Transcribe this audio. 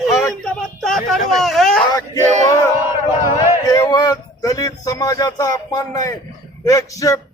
हा केवळ केवळ दलित समाजाचा अपमान नाही, 100.